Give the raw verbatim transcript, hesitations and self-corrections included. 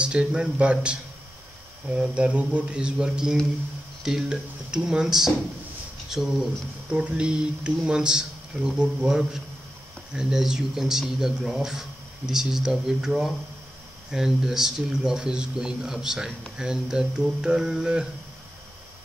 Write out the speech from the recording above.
Statement, but uh, the robot is working till two months. So totally two months robot worked, and as you can see the graph, this is the withdraw, and uh, still graph is going upside, and the total uh,